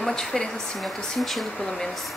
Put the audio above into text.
Uma diferença assim, eu tô sentindo pelo menos.